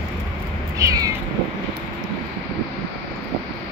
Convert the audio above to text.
(no speech)